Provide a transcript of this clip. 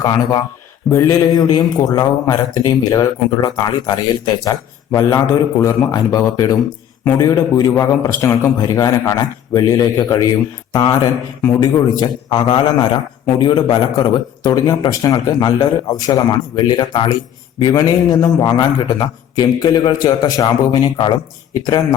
കാണുക. വെള്ളിലയുടെയും കുർളാവ് മരത്തിന്റെയും ഇലകൾ കൊണ്ടുള്ള താളി തലയിൽ തേച്ചാൽ വല്ലാത്തൊരു കുളിർമ അനുഭവപ്പെടും. മുടിയുടെ ഭൂരിഭാഗം പ്രശ്നങ്ങൾക്കും പരിഹാരം കാണാൻ വെള്ളിലയ്ക്ക് കഴിയും. താരൻ, മുടികൊഴിച്ചൽ, അകാല നര, മുടിയുടെ ബലക്കുറവ് തുടങ്ങിയ പ്രശ്നങ്ങൾക്ക് നല്ലൊരു ഔഷധമാണ് വെള്ളിലത്താളി. വിപണിയിൽ നിന്നും വാങ്ങാൻ കിട്ടുന്ന കെമിക്കലുകൾ ചേർത്ത ഷാമ്പുവിനേക്കാളും ഇത്തരം